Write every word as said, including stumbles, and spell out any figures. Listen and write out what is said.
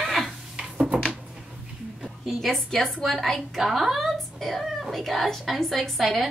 Can you guys guess what I got? Oh my gosh, I'm so excited.